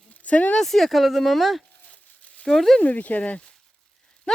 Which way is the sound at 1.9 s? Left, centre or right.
Left.